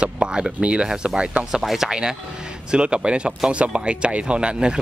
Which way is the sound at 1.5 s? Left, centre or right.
Centre.